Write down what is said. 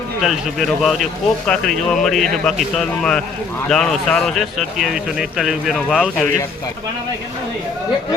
41 રૂપિયાનો ભાવ છે. કોક કાકરી જોવા મળી છે. બાકી તલમાં દાણો સારો છે. 2741 રૂપિયાનો ભાવ થયો છે.